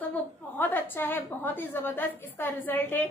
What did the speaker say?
वो बहुत अच्छा है, बहुत ही ज़बरदस्त इसका रिजल्ट है।